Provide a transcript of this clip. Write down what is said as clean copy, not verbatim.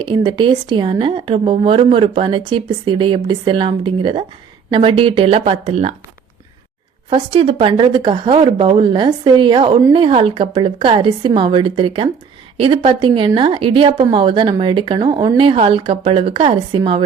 இந்த டேஸ்டியான ரொம்ப மொறுமொறுப்பான சீப்பு சீடை எப்படி செய்யலாம் அப்படிங்கிறத நம்ம டீட்டெயிலாக பார்த்துடலாம். ஃபஸ்ட்டு இது பண்ணுறதுக்காக ஒரு பவுலில் சரியாக 1.25 கப் அளவுக்கு அரிசி மாவு எடுத்திருக்கேன். இது பார்த்திங்கன்னா இடியாப்ப மாவு தான் நம்ம எடுக்கணும். 1.25 கப் அளவுக்கு அரிசி மாவு.